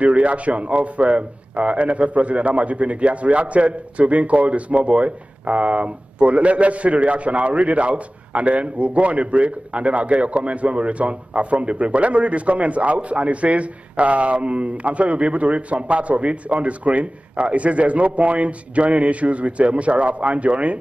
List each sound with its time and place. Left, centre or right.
0.0 s a man's voice: right